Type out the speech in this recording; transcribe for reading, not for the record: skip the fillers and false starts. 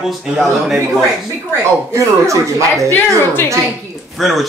And y'all lemonade mimosas. Be correct. Be correct. Oh, funeral chicken. My bad. Funeral chicken. Thank you. Funeral.